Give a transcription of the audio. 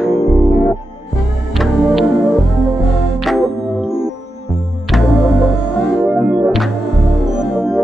(no speech)